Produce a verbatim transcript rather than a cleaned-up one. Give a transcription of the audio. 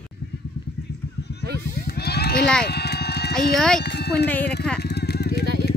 Elai. Ayoi, two point dai rekha.